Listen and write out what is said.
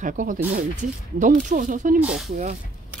갈 거거든요. 일찍. 너무 추워서 손님도 없고요.